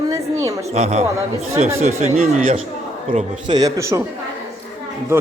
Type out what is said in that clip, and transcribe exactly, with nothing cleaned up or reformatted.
Не знімеш, Ага, Микола. Візьми на все, все, все, ні, ні, я ж пробую. Все, я пішов. До.